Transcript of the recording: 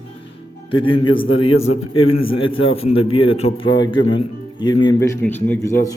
Dediğim yazıları yazıp evinizin etrafında bir yere toprağa gömün. 20-25 gün içinde güzel.